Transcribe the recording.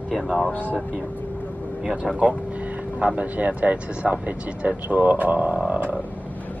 电脑设定没有成功，他们现在再一次上飞机，在做。